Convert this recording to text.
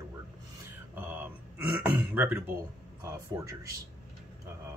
Word. Reputable forgers.